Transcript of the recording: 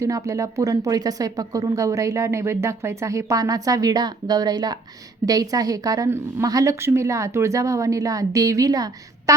आपल्याला पुरणपोळीचा स्वयंपाक करून गौराईला नैवेद्य दाखवायचा आहे. पानाचा विडा गौराईला द्यायचा आहे, कारण महालक्ष्मीला, तुळजाभवानीला, देवीला.